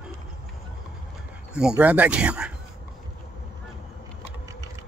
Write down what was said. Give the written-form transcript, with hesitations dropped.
And we'll grab that camera.